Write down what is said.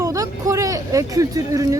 Da Kore kültür ürünü.